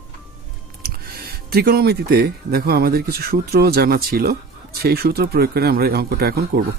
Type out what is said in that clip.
ত্রিকোণমিতিতে দেখো আমাদের কিছু সূত্র জানা ছিল, সেই সূত্র প্রয়োগ করে আমরা এই অঙ্কটা এখন করব।